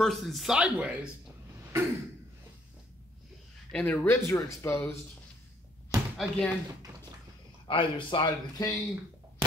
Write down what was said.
Person sideways and their ribs are exposed, again, either side of the cane.